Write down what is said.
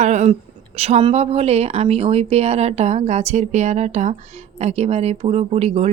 সম্ভব হলে আমি ওই পেয়ারাটা, গাছের পেয়ারাটা একেবারে পুরোপুরি।